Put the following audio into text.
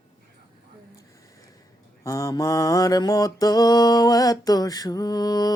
আমার মতো এত।